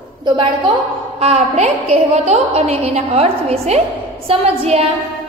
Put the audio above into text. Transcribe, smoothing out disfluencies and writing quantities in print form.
તો બાળકો, આ આપણે કહેવતો અને એના અર્થ વિશે સમજ્યા.